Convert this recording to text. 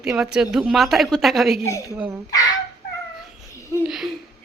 দেখতে পাচ্ছ, মাথায় কোথা খাবে কিন্তু বাবু।